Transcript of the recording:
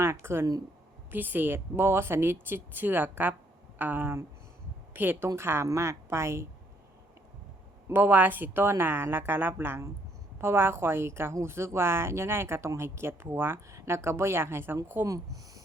ากขึ้นพิเศษ บ่สนิทชิดเชื้อกับ เพศตรงข้ามมากไป บ่ว่าสิต่อหน้าแล้วก็ลับหลัง เพราะว่าข้อยก็รู้สึกว่ายังไงก็ต้องให้เกียรติผัว แล้วก็บ่อยากให้สังคม